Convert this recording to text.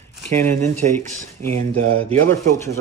Cannon intakes and the other filters.